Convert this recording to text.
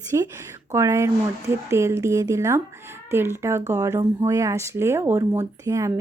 কড়াইয়ের মধ্যে তেল দিয়ে দিলাম। তেলটা গরম হয়ে আসলে ওর মধ্যে আমি